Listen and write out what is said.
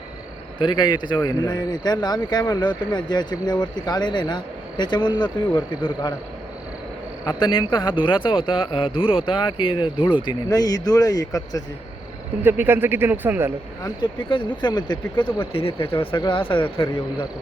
तरी काही त्याच्यावर हे नाही झालं. नाही, त्यांना आम्ही काय म्हणलं, तुम्ही ज्या चिमण्यावरती काढेल आहे ना, त्याच्यामधून तुम्ही वरती दूर काढा. आता नेमका हा धुराचा होता, धूर होता की धूळ होती नेमकी? नाही, ही धूळ आहे ही कच्चाची. तुमच्या पिकांचं किती नुकसान झालं? आमच्या पिकाचं नुकसान म्हणते, पिकच होते नाही त्याच्यावर, सगळं असं थर येऊन जातो.